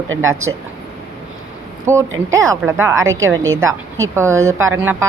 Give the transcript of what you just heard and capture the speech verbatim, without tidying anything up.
போட்டுண்டாச்சு. போட்டுன்ட்டு அவ்வளோதான், அரைக்க வேண்டியது தான். இப்போ இது பாருங்களேன்.